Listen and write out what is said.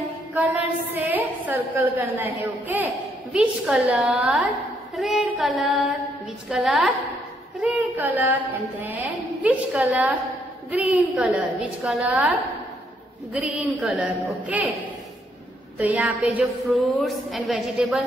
Colour से circle करना है। Okay, which colour? Red colour. Which colour? Red colour. And then which colour? Green colour. Which colour? Green colour. Okay, तो यहाँ पे जो fruits and vegetable.